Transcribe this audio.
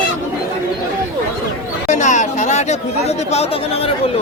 না, সারা হাটে খুঁজে যদি পাও তখন আমার বলো।